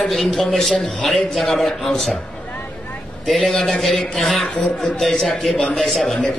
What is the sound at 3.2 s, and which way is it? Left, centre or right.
A man's voice, centre.